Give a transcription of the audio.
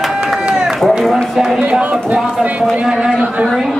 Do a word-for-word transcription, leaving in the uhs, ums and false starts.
forty-one seventy got the block on twenty-nine ninety-three.